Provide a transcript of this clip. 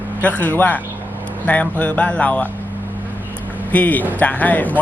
ก็คือว่า ในอำเภอบ้านเราอ่ะ พี่จะให้ม